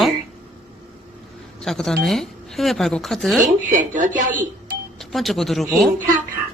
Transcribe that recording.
자, 그 다음에 해외 발급 카드. 첫 번째 거 누르고.